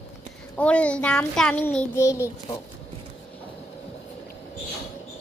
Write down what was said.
ওর নামটা আমি নিজেই লিখবো।